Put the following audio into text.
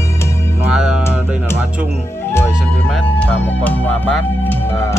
Loa đây là loa chung 10 cm và một con loa bass là.